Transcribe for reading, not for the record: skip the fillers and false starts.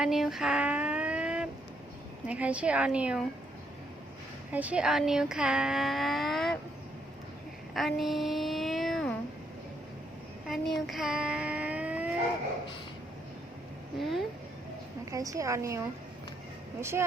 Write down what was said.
อนิวครับ ไหนใครชื่อออนิว ใครชื่อออนิวครับ ออนิว ออนิวครับ หืม ไหนใครชื่อออนิว หนูชื่อ